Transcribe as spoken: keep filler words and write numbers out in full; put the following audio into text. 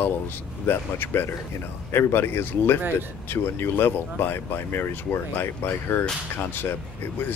That much better, you know. Everybody is lifted Right. to a new level by, by Mary's work, by, by her concept. It was.